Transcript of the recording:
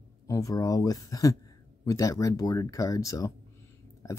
overall with that red bordered card. So I